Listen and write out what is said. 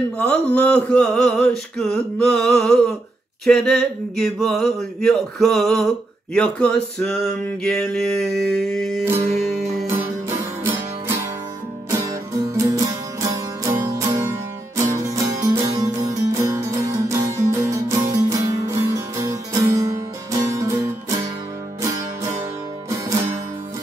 Allah aşkına, Kerem gibi yakasım gelir.